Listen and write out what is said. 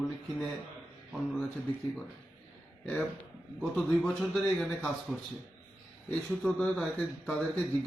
কিনে অন্যের কাছে বিক্রি করে। গত 2 বছর ধরে এখানে কাজ করছে। এই সূত্র ধরে তাদেরকে।